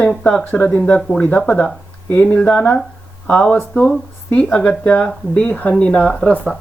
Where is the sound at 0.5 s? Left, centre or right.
Left.